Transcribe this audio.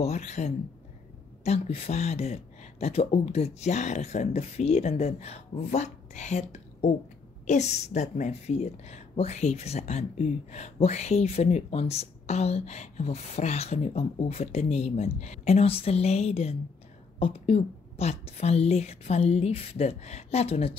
Borgen. Dank u, Vader, dat we ook de jarigen, de vierenden, wat het ook is dat men viert, we geven ze aan u. We geven u ons al en we vragen u om over te nemen en ons te leiden op uw pad van licht, van liefde. Laten we het.